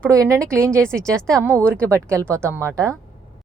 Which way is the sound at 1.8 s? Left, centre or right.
Right.